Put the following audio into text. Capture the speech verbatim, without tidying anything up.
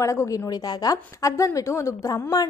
ಒಳಗೋಗಿ ನೋಡಿದಾಗ ಅದು ಬಂದ್ಬಿಟ್ಟು ಒಂದು ಬ್ರಹ್ಮಾಂಡ.